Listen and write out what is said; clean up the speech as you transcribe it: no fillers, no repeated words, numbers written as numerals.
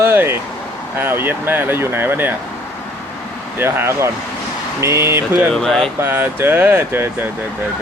ย อ้าวเย็ดแม่แล้วอยู่ไหนวะเนี่ย เดี๋ยวหาก่อน มีเพื่อนครับมาเจอเจอเจอเจอเจอ